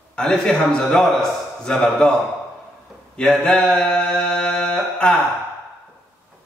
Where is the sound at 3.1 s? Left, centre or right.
Centre.